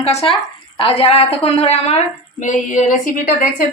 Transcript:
কষা। আর যারা এতক্ষণ ধরে আমার এই রেসিপিটা দেখছেন।